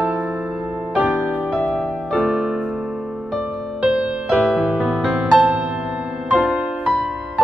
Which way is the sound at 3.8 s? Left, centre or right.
Centre.